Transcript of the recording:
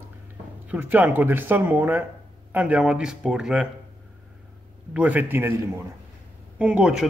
Sul fianco del salmone andiamo a disporre due fettine di limone, un goccio